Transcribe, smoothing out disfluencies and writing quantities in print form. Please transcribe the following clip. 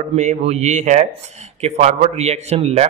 में वो ये है कि forward reaction left.